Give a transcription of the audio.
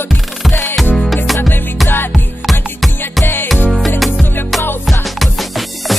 Tipo 6, quer saber minha idade? Antes tinha 10, sempre sou minha pausa. Eu sei que.